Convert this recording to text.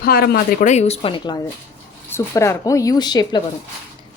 ஹாரம் மாதிரி கூட யூஸ் பண்ணிக்கலாம். இது சூப்பராக இருக்கும். யூ ஷேப்பில் வரும்.